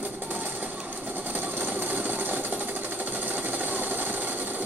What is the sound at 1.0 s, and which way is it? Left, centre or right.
Sewing machine, right.